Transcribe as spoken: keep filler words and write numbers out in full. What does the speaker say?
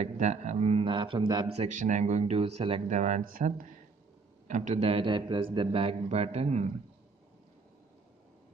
The, um, uh, from the app section, I'm going to select the WhatsApp. After that, I press the back button.